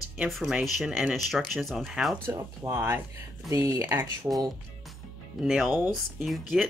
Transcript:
Information and instructions on how to apply the actual nails. You get